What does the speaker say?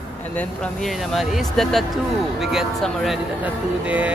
And then from here naman is the tattoo. We get some already the tattoo there.